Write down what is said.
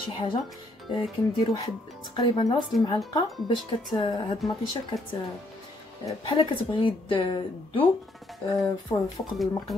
شي حاجة. كندير واحد تقريبا راس المعلقة باش هاد المطيشه بحال كتبغي تذوب فوق المقله.